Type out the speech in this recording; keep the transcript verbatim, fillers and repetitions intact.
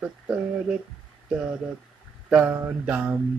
da, da, da, da, dun, dum.